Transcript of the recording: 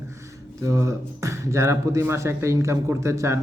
তো যারা প্রতি মাসে একটা ইনকাম করতে চান।